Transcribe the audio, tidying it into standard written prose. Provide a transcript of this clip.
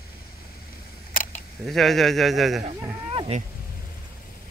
자, 자, 자, 자, 자. 예.